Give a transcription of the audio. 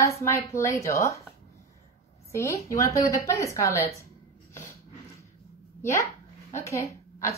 That's my Play-Doh. See? You want to play with the Play-Doh, Scarlett? Yeah? Okay.